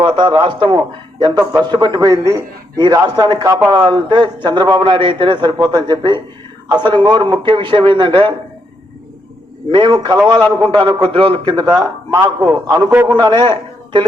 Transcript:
తర్వాత రాష్ట్రము ఎంతో భ్రష్టు పట్టిపోయింది. ఈ రాష్ట్రాన్ని కాపాడాలంటే చంద్రబాబు నాయుడు అయితేనే సరిపోతుందని చెప్పి. అసలు ఇంకోటి ముఖ్య విషయం ఏంటంటే, మేము కలవాలనుకుంటాను కొద్ది రోజుల కిందట మాకు అనుకోకుండానే.